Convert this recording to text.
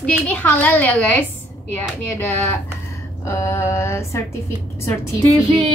Dia ini halal ya guys. Ya, ini ada sertifikat.